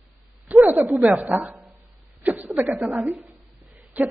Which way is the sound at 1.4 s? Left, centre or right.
Right.